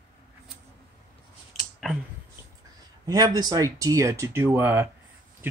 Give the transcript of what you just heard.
I have this idea to do